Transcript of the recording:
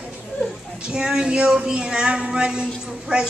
Karen Yobi, and I'm running for president.